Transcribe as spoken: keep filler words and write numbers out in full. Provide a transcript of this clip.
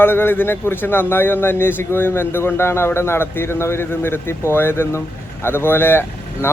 ആളുകൾ ഇതിനെക്കുറിച്ച് നന്നായി ഒന്ന് അന്വേഷിക്കുകയും എന്തുകൊണ്ടാണ് അവിടെ നടത്തിയിരുന്നവർ ഇത് നിർത്തി പോയതെന്നും അതുപോലെ.